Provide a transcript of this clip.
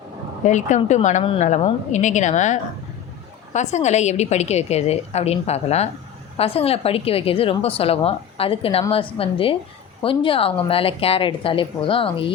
Welcome to மனமும் நலமும். இன்றைக்கி நம்ம பசங்களை எப்படி படிக்க வைக்கிறது அப்படின்னு பார்க்கலாம். பசங்களை படிக்க வைக்கிறது ரொம்ப சுலபம். அதுக்கு நம்ம வந்து கொஞ்சம் அவங்க மேலே கேர் எடுத்தாலே போதும், அவங்க.